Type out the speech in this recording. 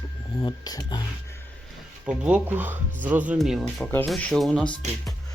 От. По блоку зрозуміло. Покажу, що у нас тут.